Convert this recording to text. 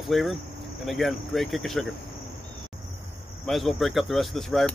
Flavor, and again, great kick of sugar. Might as well break up the rest of this rye.